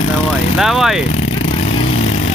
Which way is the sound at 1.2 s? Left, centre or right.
Centre.